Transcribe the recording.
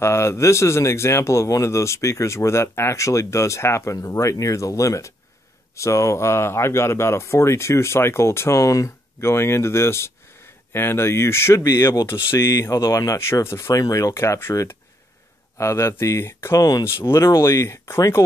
This is an example of one of those speakers where that actually does happen right near the limit. So I've got about a 42 cycle tone going into this, and you should be able to see, although I'm not sure if the frame rate will capture it, that the cones literally crinkle.